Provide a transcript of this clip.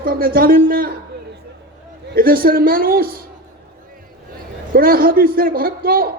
আপনি জানেন না, এদেশের মানুষ কোরআন হাদিসের ভক্ত।